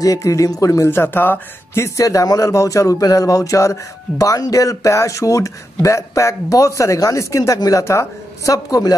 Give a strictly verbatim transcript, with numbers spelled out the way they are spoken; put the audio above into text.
एक redeem code मिलता था, जिससे diamond royale voucher, weapon royale voucher, bundle, parachute, backpack, बहुत सारे गन स्किन तक मिला था, सबको मिला।